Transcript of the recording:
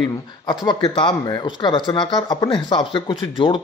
अथवा किताब में उसका रचनाकार अपने हिसाब से कुछ जोड़।